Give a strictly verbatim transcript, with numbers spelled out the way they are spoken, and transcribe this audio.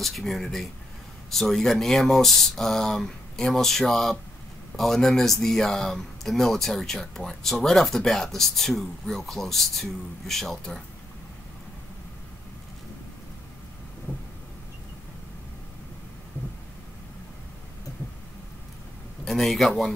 Community. So you got an ammo, um, ammo shop. Oh, and then there's the um, the military checkpoint. So right off the bat, there's two real close to your shelter. And then you got one.